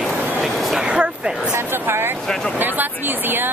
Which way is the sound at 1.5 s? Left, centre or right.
Right.